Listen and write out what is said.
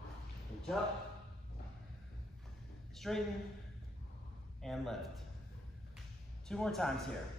Reach up, straighten, and lift. 2 more times here.